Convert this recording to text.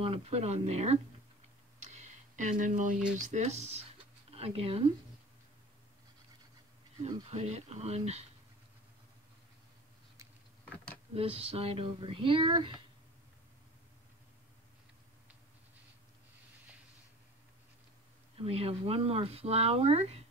Want to put on there. And then we'll use this again and put it on this side over here. And we have one more flower.